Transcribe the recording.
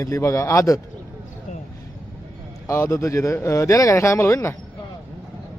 बघा, आदत आदतच येतं. दे ना का टायमाला होईल ना.